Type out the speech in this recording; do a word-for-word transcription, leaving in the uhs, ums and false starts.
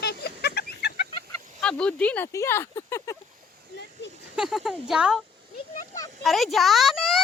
આ બુદ્ધિ નથી આ. જાઓ, અરે જા ને.